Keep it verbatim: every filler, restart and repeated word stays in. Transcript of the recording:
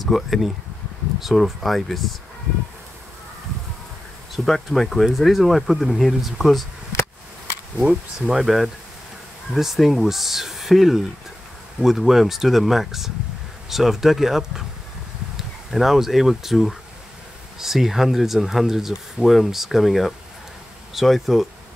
Got any sort of ibis. So back to my quails. The reason why I put them in here is because, whoops, my bad, this thing was filled with worms to the max. So I've dug it up and I was able to see hundreds and hundreds of worms coming up. So I thought